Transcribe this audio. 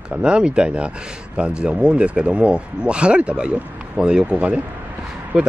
かなみたいな感じで思うんですけども、もう剥がれた場合よ。この横がね。これ。